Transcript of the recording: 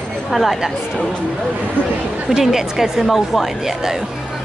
I like that stall. We didn't get to go to the mulled wine yet though.